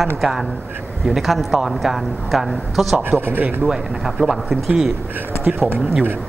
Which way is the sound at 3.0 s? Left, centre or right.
Right.